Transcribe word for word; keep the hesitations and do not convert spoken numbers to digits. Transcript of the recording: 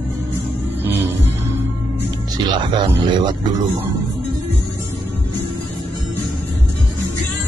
Hmm, silahkan lewat dulu.